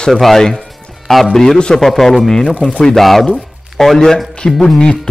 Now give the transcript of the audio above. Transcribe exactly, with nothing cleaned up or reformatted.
Você vai abrir o seu papel alumínio com cuidado. Olha que bonito.